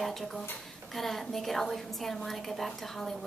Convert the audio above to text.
Theatrical. Gotta make it all the way from Santa Monica back to Hollywood.